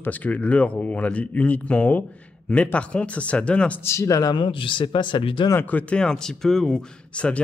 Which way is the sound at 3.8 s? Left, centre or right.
Left.